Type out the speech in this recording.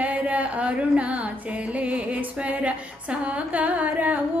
అరుణాచలేశ్వర సాకార.